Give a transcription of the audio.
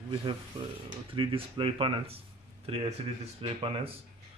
We have three display panels, three LCD display panels.